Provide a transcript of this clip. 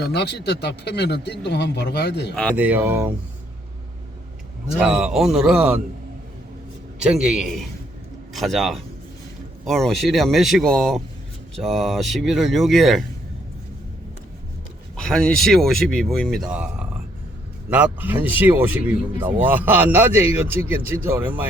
낚싯대 딱 펴면은 띵동 하면 바로 가야 돼요. 아, 돼요. 자, 오늘은 전갱이 타자. 오늘 시리아 몇이고, 자, 11월 6일 1시 52분입니다. 낮 1시 52분입니다. 와, 낮에 이거 찍긴 진짜 오랜만에.